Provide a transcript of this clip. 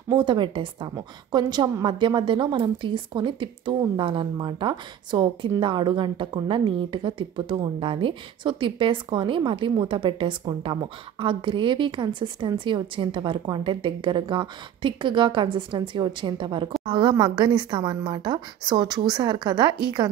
మూత పెట్టేస్తాము. కొంచెం మధ్య మధ్యలో మనం తీసుకొని తిప్పుతూ ఉండాలన్నమాట. సో కింద అడుగంటకుండా నీట్గా తిప్పుతూ ఉండాలి. సో తిప్పేసుకొని మళ్ళీ మూత పెట్టేసుకుంటాము. ఆ గ్రేవీ కన్సిస్టెన్సీ వచ్చేంత వరకు, అంటే దగ్గరగా థిక్గా కన్సిస్టెన్సీ వచ్చేంత వరకు బాగా మగ్గనిస్తామన్నమాట. సో చూసారు కదా, ఈ